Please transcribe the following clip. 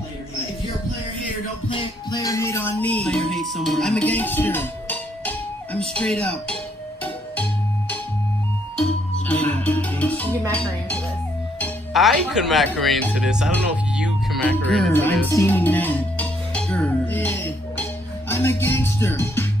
If you're a player hater, don't play player hate on me. Player hate somewhere. I'm a gangster. I'm straight up. Straight up gangster. You can Macarena to this. I could Macarena to this. I don't know if you can Macarena to this. I'm seeming mad. Grr. Yeah. I'm a gangster.